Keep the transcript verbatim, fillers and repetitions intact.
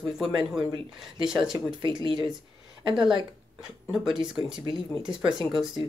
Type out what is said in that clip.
with women who are in relationship with faith leaders. And they're like, nobody's going to believe me. This person goes to